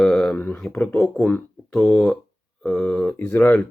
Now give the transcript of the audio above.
протоку, то Ізраїль.